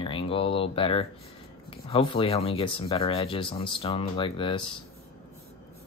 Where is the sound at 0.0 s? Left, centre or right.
Centre.